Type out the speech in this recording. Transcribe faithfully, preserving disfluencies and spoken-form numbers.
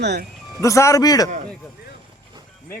Dusar Beed.